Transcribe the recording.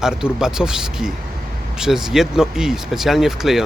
Artur Bacowski przez jedno i specjalnie wklejone.